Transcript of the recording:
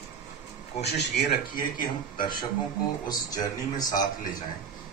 कोशिश ये रखी है कि हम दर्शकों को उस जर्नी में साथ ले जाएं।